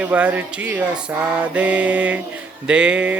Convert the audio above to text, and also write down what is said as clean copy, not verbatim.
वरची असा दे.